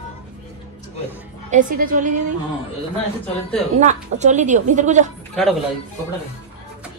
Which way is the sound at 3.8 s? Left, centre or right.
Right.